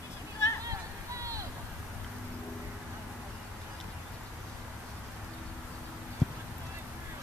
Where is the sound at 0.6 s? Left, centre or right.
Right.